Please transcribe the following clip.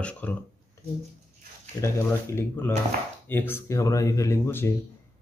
করো, ঠিক আছে? এটাকে আমরা কি লিখবো না, এক্সকে আমরা এইভাবে লিখবো যে।